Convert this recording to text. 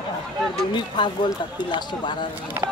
तर दोन्ही fast ball टाकतील लास्ट 12 रन.